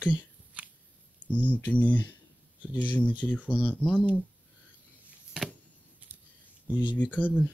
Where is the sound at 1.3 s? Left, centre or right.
Left.